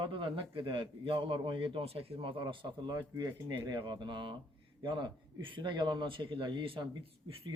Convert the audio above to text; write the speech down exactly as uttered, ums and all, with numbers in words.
Da nə qədər yağlar on yeddi on səkkiz manat arası satırlar, güya ki nehrə yağı adına. Yəni üstünə yalandan çəkirlər, yeyirsən bir üstü.